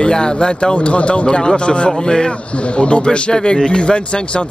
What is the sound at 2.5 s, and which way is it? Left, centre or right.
Speech, left.